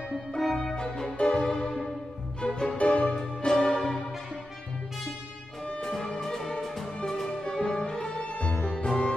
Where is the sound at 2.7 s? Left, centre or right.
Left.